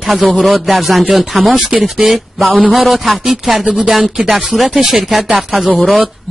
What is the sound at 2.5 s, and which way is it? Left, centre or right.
Speech, right.